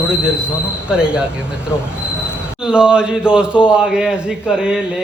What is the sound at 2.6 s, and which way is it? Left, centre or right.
A man's voice, centre.